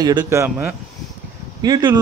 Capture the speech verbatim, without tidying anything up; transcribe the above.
எடுக்காமல் வீட்டில்.